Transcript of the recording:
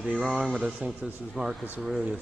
Be wrong, but I think this is Marcus Aurelius.